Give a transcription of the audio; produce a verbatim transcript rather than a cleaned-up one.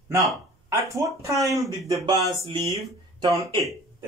Now, at what time did the bus leave town A? The